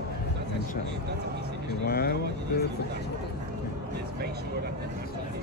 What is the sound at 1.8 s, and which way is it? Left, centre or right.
Speech, left.